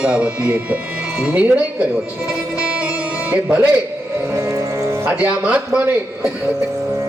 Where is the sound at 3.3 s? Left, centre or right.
Centre.